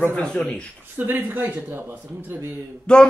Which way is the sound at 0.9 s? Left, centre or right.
Right.